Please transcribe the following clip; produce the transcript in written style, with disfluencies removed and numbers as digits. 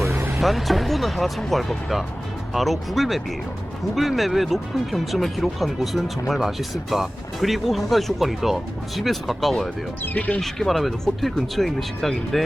단 정보는 하나 참고할 겁니다. 바로 구글맵이에요. 구글맵에 높은 평점을 기록한 곳은 정말 맛있을까? 그리고 한 가지 조건이 더, 집에서 가까워야 돼요. 그러니까 쉽게 말하면 호텔 근처에 있는 식당인데.